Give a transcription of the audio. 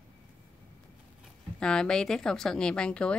Rồi Bi tiếp tục sự nghiệp ăn chuối.